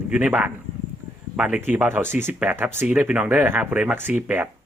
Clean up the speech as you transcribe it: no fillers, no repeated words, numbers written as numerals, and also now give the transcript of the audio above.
อยู่ในบ้าน บ้านเลขที่บ่าวเฒ่า48/4ได้อพี่น้องเด้อหาผู้ใดมัก48